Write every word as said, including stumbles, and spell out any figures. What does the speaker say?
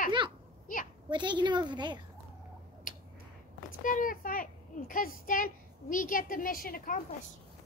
No. Yeah. We're taking him over there. It's better if I, because then we get the mission accomplished.